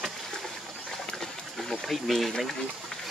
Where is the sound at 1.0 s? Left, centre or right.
Centre.